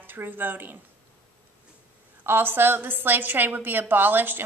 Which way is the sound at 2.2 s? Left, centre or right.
Right.